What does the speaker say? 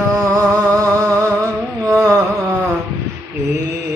এ।